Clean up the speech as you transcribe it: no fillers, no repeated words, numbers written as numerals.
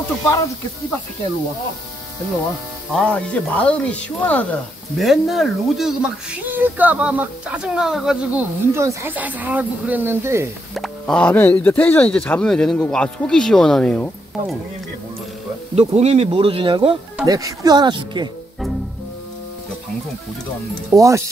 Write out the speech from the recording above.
좀 빨아줄게, 씨발 새끼. 일로 와. 일로 와. 아, 이제 마음이 시원하다. 맨날 로드 막 휠까봐 막 짜증나가지고 운전 살살살 하고 그랬는데, 아, 그냥 이제 텐션 이제 잡으면 되는 거고. 아, 속이 시원하네요. 나 공인비 뭘로 줄 거야? 너 공인비 뭐로 주냐고? 내가 퀵뷰 하나 줄게. 야, 방송 보지도 않는데. 와, 씨.